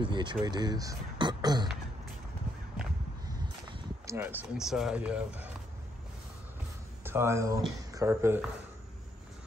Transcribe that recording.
The HOA dues. All right, so inside you have tile, carpet.